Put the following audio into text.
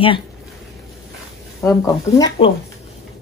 Ha. Thơm còn cứng ngắc luôn.